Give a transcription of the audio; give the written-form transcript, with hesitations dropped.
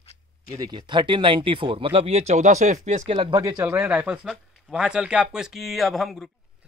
ये देखिए 1394, मतलब ये 1400 FPS के लगभग ये चल रहे हैं राइफल स्लग। वहाँ चल के आपको इसकी अब हम ग्रुप।